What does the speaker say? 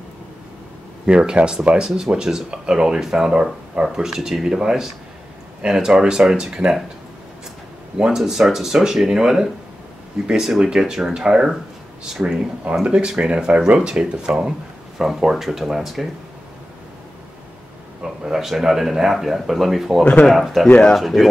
Miracast devices, which is it already found our push to TV device, and it's already starting to connect. Once it starts associating with it, you basically get your entire screen on the big screen. And if I rotate the phone from portrait to landscape, oh, it's actually not in an app yet, but let me pull up an app that will actually do